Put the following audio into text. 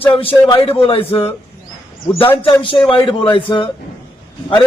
विषयी वाईट बोलायचं, बुद्धांच्या विषयी वाईट बोलायचं. अरे.